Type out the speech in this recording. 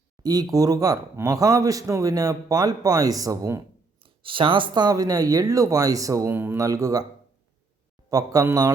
ഈ കൂറുകാർ മഹാവിഷ്ണുവിന് പാൽപ്പായസവും ശാസ്താവിന് എള്ളുപായസവും നൽകുക. പക്കം.